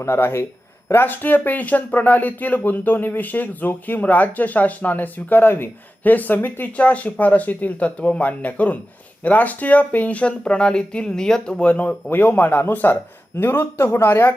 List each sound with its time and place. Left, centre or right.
0.0 s speech: left; by 11.6 s centre
11.6 s speech: left